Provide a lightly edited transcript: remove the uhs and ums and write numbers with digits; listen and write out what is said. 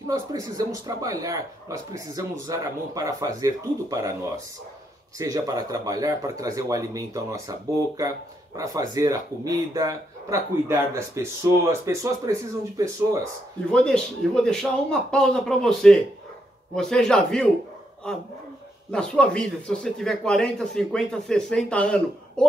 Nós precisamos trabalhar, nós precisamos usar a mão para fazer tudo para nós. Seja para trabalhar, para trazer o alimento à nossa boca, para fazer a comida, para cuidar das pessoas. Pessoas precisam de pessoas. E vou deixar uma pausa para você. Você já viu na sua vida, se você tiver 40, 50, 60 anos, ou